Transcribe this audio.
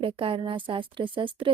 પ્રકારના શાસ્ત્ર શસ્ત્ર.